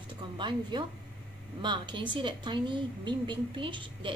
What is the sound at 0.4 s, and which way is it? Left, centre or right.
A woman's voice, centre.